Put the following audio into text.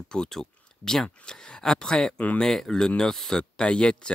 Poteau. Bien. Après, on met le 9 Paillette.